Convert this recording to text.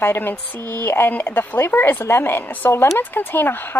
Vitamin C, and the flavor is lemon. So lemons contain a